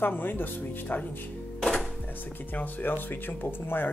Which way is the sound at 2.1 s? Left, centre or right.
Left.